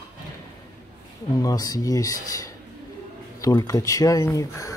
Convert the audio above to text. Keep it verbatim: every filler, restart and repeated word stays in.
У нас есть только чайник.